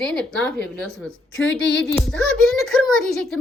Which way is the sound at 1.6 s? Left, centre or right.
Left.